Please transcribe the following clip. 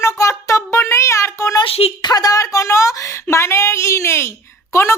কর্তব্য নেই, আর কোনো শিক্ষা দেওয়ার কোনো মানে ই নেই, কোনো।